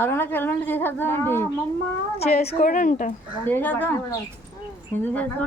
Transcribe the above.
ఎవరైనా పిల్లలు చేసేద్దామండి. చేసుకోడంట. చేసేద్దాం, ఎందుకు చేసుకో?